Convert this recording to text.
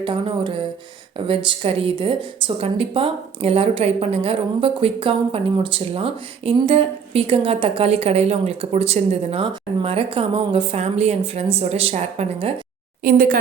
ஒரு வெஜ் கறி இது. ஸோ கண்டிப்பாக எல்லோரும் ட்ரை பண்ணுங்கள். ரொம்ப குயிக்காகவும் பண்ணி முடிச்சிடலாம். இந்த பீக்கங்காய் தக்காளி கடையில் உங்களுக்கு பிடிச்சிருந்ததுன்னா மறக்காமல் உங்கள் ஃபேமிலி அண்ட் ஃப்ரெண்ட்ஸோட ஷேர் பண்ணுங்கள். இந்த